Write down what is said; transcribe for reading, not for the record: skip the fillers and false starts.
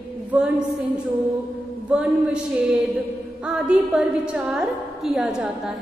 वर्ण संयोग, वर्ण विच्छेद आदि पर विचार किया जाता है।